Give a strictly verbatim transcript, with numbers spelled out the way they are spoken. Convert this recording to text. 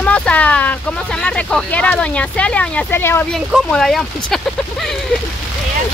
Vamos a, ¿cómo se llama? Recoger a doña Celia. Doña Celia va bien cómoda ya, muchacha.